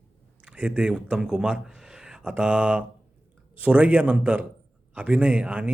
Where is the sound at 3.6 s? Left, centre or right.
Right.